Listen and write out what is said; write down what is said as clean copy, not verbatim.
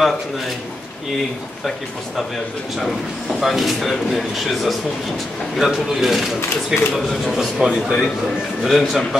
Prywatnej i takiej postawy jak wręczam Pani Srebrny Krzyż Zasługi. Gratuluję wszystkiego dobrego Rzeczypospolitej. Wręczam.